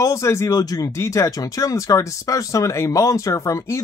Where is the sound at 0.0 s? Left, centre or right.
Left.